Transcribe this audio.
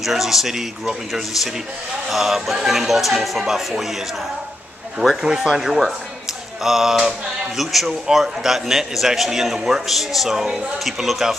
Jersey City, grew up in Jersey City, but been in Baltimore for about 4 years now. Where can we find your work? LuchoArt.net is actually in the works, so keep a lookout.